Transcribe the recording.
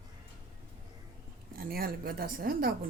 आणि अलगद असं दाबून.